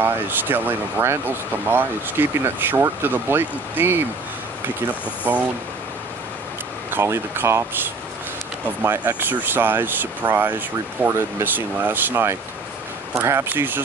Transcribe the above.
Eyes telling of Randall's demise, keeping it short to the blatant theme, picking up the phone, calling the cops of my exercise surprise reported missing last night. Perhaps he's just